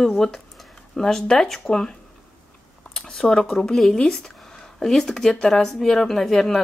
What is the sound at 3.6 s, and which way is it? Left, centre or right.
Speech, centre.